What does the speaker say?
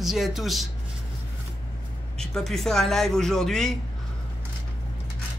Et à tous. J'ai pas pu faire un live aujourd'hui.